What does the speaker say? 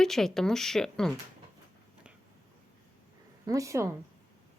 Тому що, ну, Мусьон.